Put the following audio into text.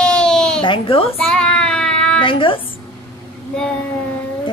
Bangles? Bangles? No.